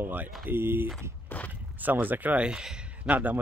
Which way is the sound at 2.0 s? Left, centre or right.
Right.